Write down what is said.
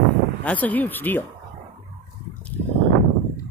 That's a huge deal.